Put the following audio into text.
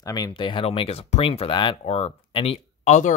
I mean, they had Omega Supreme for that, or any other